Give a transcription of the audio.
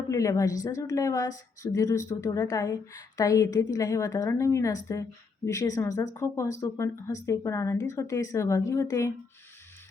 करपलेल्या भाजीचा सुटलाय वास. सुधीर रुसतो. तेवढ्यात ताई येते. तिला हे वातावरण नवीन असतं. विषय समजताच खो खो हसते पण आनंदित होते, सहभागी होते.